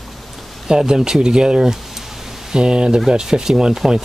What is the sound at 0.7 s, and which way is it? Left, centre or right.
Speech, centre.